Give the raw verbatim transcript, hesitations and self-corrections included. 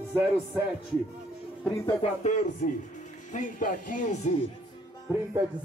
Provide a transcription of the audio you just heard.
Zero sete, trinta quatorze, trinta quinze, trinta.